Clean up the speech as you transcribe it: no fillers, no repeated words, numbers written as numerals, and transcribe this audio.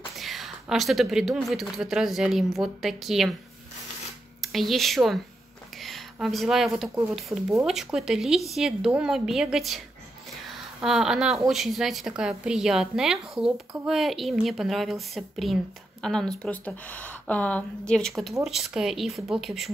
А что-то придумывают. Вот в этот раз взяли им вот такие. Еще взяла я вот такую вот футболочку. Это Лизи, дома бегать. Она очень, знаете, такая приятная, хлопковая, и мне понравился принт. Она у нас просто девочка творческая, и футболки, в общем,